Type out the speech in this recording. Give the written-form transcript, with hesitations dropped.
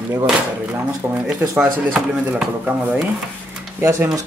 Luego las arreglamos. Como esto es fácil, simplemente la colocamos ahí y hacemos.